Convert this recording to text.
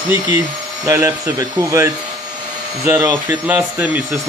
Niki najlepsze we Kuwait 0 w 15 i 16.